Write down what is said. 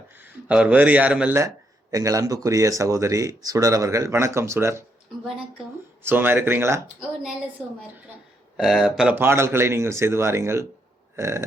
அவர் வேறு யாரும் அல்ல, எங்கள் அன்புக்குரிய சகோதரி சுடர் அவர்கள். வணக்கம் சுடர். வணக்கம். சுகமா இருக்கிறீங்களா? ஓ, நல்ல சுகமா இருக்கிறேன். பல பாடல்களை நீங்கள் செய்து வாரீங்கள்.